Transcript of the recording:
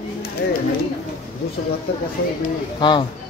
272 का 100 में। हाँ।